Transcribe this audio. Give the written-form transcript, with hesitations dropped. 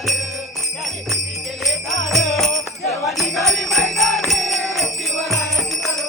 त्याने किती केले ठार, जेव्हा निघाली मैदानी शिवरायाची.